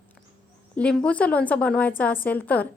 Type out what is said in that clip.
लिंबूचं लोणचं बनवायचं असेल तर.